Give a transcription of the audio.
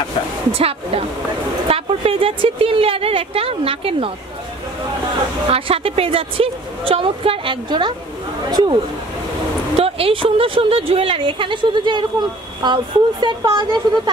ঝাপটা। তারপর পেয়ে যাচ্ছি 3 লেয়ারের একটা নাকের নথ, আর সাথে পেয়ে যাচ্ছি চমৎকার একজোড়া চূড়। তো এই সুন্দর সুন্দর জুয়েলারি এখানে শুধু যে এরকম ফুল সেট পাওয়া যায় শুধু।